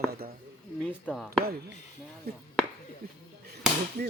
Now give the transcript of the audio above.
आला आता? मीच तर. तू आली ना? झोपली.